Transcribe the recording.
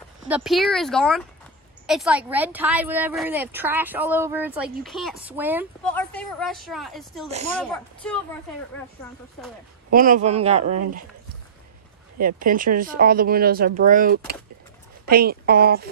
The pier is gone. It's like red tide, whatever. They have trash all over. It's like you can't swim. But our favorite restaurant is still there. Two of our favorite restaurants are still there. One of them got ruined. Yeah, Pinchers. All the windows are broke. Paint off.